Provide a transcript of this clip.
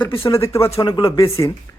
পিছনে দেখতে পাচ্ছ অনেকগুলো বেসিন।